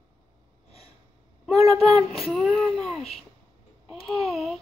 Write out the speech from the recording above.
What about finished? Hey.